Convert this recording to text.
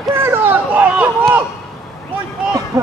Come on!